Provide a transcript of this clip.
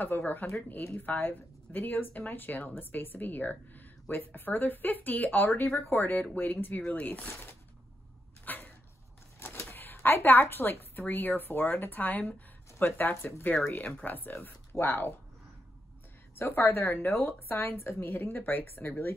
Have over 185 videos in my channel in the space of a year, with a further 50 already recorded waiting to be released. I batch like 3 or 4 at a time, but that's very impressive. Wow. So far, there are no signs of me hitting the brakes, and I really